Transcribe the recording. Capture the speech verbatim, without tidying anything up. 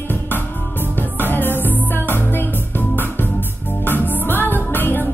I said, oh, so neat. Smile at me and